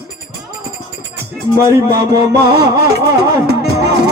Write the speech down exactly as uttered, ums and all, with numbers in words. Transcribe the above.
મારી મામા.